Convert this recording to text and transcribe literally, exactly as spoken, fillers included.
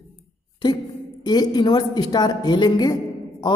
ठीक, A inverse star A लेंगे। और।